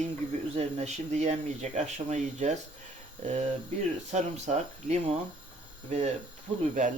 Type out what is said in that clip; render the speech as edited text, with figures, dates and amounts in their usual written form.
Dediğim gibi üzerine şimdi yenmeyecek, akşama yiyeceğiz. Bir sarımsak, limon ve pul biber.